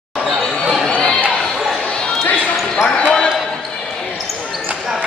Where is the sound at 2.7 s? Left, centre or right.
Centre.